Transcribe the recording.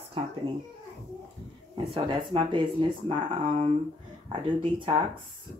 Company. And so that's my business. I do detox.